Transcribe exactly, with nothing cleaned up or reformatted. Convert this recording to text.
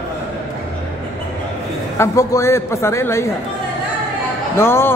Tampoco es pasarela, hija. No.